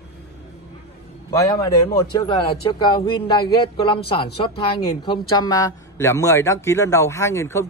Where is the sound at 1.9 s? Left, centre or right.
Centre.